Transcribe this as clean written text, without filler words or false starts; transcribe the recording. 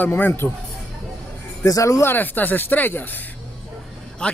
El momento de saludar a estas estrellas.